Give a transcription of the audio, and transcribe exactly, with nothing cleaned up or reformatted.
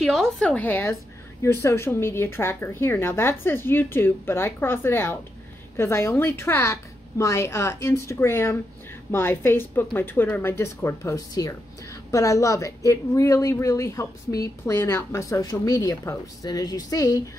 She also has your social media tracker here. Now that says YouTube, but I cross it out because I only track my uh, Instagram, my Facebook, my Twitter, and my Discord posts here. But I love it. It really, really helps me plan out my social media posts. And as you see,